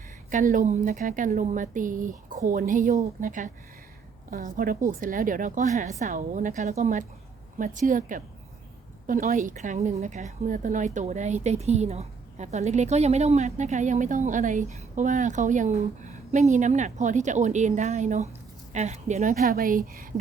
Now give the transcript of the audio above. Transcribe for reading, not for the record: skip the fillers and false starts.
กันลมนะคะกันลมมาตีโคนให้โยกนะคะ พอเราปลูกเสร็จแล้วเดี๋ยวเราก็หาเสานะคะ แล้วก็มัดเชือกกับ ต้นอ้อยอีกครั้งหนึ่งนะคะ เมื่อต้นอ้อยโตได้ที่เนาะตอนเล็กๆก็ยังไม่ต้องมัดนะคะ ยังไม่ต้องอะไร เพราะว่าเขายังไม่มีน้ำหนักพอที่จะโอนเอ็นได้เนาะอ่ะเดี๋ยวน้อยพาไป